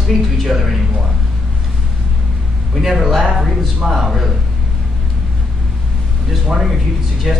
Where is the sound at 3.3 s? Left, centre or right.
Centre.